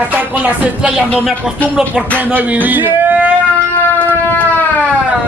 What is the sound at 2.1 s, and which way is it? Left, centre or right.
Speech, right.